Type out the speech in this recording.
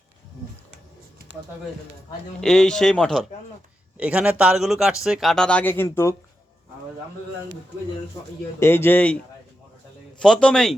এই সেই মোটর, এখানে তারগুলো কাটছে। কাটার আগে কিন্তু এই যে প্রথমেই।